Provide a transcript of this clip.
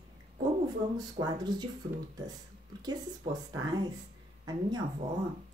Como vão os quadros de frutas? Porque esses postais, a minha avó,